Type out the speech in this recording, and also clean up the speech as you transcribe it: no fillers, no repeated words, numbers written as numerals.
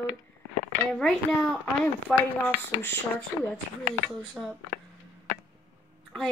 And right now, I am fighting off some sharks. Ooh, that's really close up. I